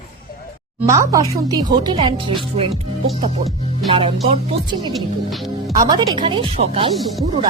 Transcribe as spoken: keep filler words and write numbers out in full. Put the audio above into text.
মা বাসন্তী hotel and restaurant, Buktapur, Narayangarh, পশ্চিম মেদিনীপুর। আমাদের এখানে সকাল, দুপুর ও।